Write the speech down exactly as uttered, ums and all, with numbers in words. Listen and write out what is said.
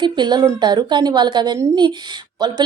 పిల్లలు ఉంటారు, కానీ వాళ్ళకి అవన్నీ వాళ్ళ పిల్లలు.